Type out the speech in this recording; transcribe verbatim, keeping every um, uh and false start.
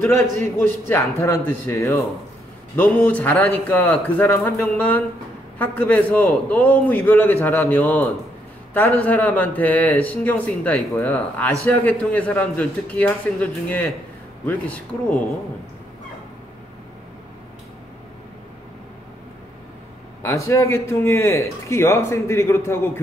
도드라지고 싶지 않다란 뜻이에요. 너무 잘하니까 그 사람 한 명만 학급에서 너무 유별나게 잘하면 다른 사람한테 신경 쓰인다 이거야. 아시아 계통의 사람들, 특히 학생들 중에. 왜 이렇게 시끄러워? 아시아 계통의 특히 여학생들이 그렇다고.